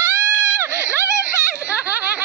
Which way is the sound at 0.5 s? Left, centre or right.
Right.